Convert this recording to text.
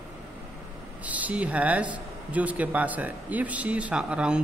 She has, जो उसके पास है। If she round.